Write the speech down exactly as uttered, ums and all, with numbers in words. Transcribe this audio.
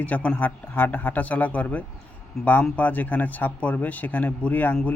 যখন হাঁট হাঁটাচলা করবে, বাম পা যেখানে ছাপ পড়বে সেখানে বুড়ি আঙ্গুল।